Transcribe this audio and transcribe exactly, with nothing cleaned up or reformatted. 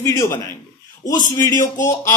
Video बनाएंगे। उस video को।